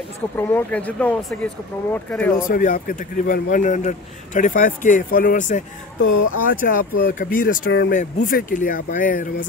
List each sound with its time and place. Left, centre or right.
0.4 s speech: centre
2.3 s speech: left
5.9 s speech: left
6.6 s speech: left